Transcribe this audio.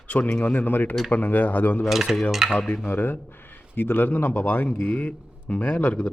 So நீங்கள் வந்து இந்த மாதிரி ட்ரை பண்ணுங்கள், அது வந்து வேலை செய்யும் அப்படின்னாரு. இதிலேருந்து நம்ம வாங்கி மேலே இருக்குது.